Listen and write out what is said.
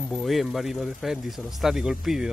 E Marino Defendi sono stati colpiti.